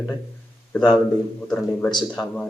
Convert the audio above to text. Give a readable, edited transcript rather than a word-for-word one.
പിതാവിന്റെയും പുത്രന്റെയും പരിശുദ്ധാത്മാവിന്റെയും.